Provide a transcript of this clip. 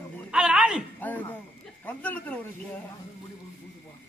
அதனால் கந்தளத்தில் ஒரு.